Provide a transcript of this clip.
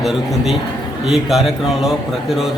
జరుగుతుంది. ఈ కార్యక్రమంలో ప్రతిరోజు.